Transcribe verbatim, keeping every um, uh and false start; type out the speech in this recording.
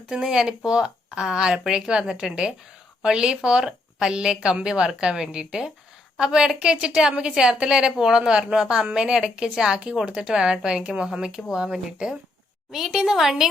നിന്ന് ഞാനിപ്പോൾ ആലപ്പുഴയ്ക്ക് വന്നിട്ടുണ്ട്, ഓൺലി ഫോർ പല്ലിലെ കമ്പി വറുക്കാൻ വേണ്ടിയിട്ട്. അപ്പോൾ ഇടയ്ക്ക് വെച്ചിട്ട് അമ്മയ്ക്ക് ചേർത്തല വരെ പോകണമെന്ന് പറഞ്ഞു. അപ്പോൾ അമ്മേനെ ഇടയ്ക്ക് വെച്ച് ആക്കി കൊടുത്തിട്ട് വേണം കേട്ടോ എനിക്ക് മുഹമ്മയ്ക്ക് പോകാൻ വേണ്ടിയിട്ട്. വീട്ടിൽ നിന്ന് വണ്ടിയും.